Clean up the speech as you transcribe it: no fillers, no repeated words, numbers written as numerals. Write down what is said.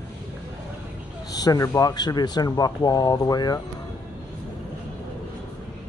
Cinder block, should be a cinder block wall all the way up.